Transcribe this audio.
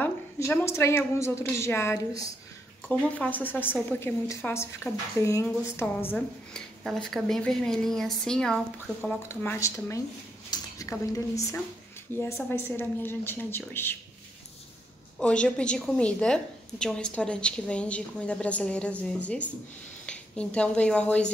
Já mostrei em alguns outros diários como eu faço essa sopa, que é muito fácil, fica bem gostosa. Ela fica bem vermelhinha assim, ó, porque eu coloco tomate também. Fica bem delícia. E essa vai ser a minha jantinha de hoje. Hoje eu pedi comida de um restaurante que vende comida brasileira às vezes. Então veio arroz.